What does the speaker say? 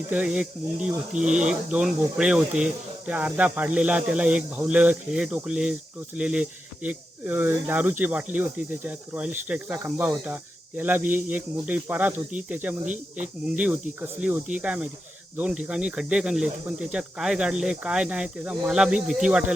इथं एक मुंडी होती, एक दोन भोपळे होते, ते अर्धा फाडलेला, त्याला एक भावलं खिळे टोचलेले, एक दारूची बाटली होती, त्याच्यात रॉयल स्टॅगचा खंबा होता, त्याला बी एक मोठी परात होती, त्याच्यामध्ये एक मुंडी होती, कसली होती काय माहिती. दोन ठिकाणी खड्डे खणलेत, पण त्याच्यात काय गाडले काय नाही त्याचा मला बी भीती वाटायला.